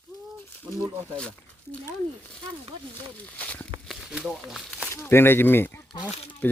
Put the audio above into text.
มันมุดออกใส่ล่ะ นี่แล้วนี่ข้างเบิดนี่เลยนี่ มันโดะล่ะ เป็นไงจิมมี่ เป็น